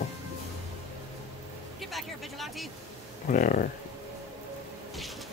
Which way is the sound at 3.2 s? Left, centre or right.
Left.